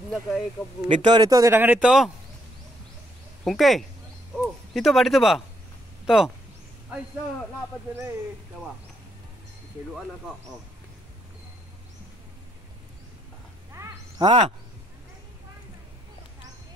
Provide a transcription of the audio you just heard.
Dito, dito, dito, dito. Pungke. Oh. Dito ba, dito ba? Ito. Ay, sa lapad nila eh. Tawa. Siluan ako. Oh. Ha?